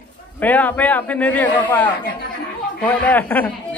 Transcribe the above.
Pia, pia, pin anai dia kơ pă. Thôi đây.